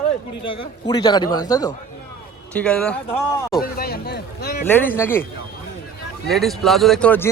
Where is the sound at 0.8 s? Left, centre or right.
Centre.